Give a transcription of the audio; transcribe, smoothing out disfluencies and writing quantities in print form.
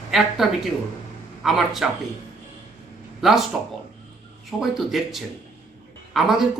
একটা মিটিং হলো আমার চাপে। Last of all, সবাই তো দেখছেন আমাদের।